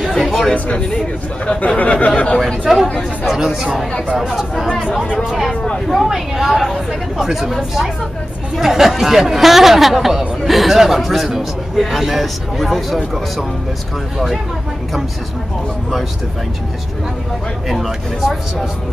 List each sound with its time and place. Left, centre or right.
0.2 s chatter: centre
0.7 s speech: left
2.7 s speech: centre
5.9 s speech: centre
17.6 s speech: centre